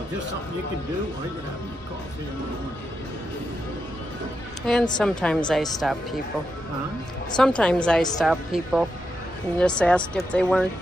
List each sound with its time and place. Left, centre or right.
4.7 s a woman's voice: centre
7.3 s a woman's voice: centre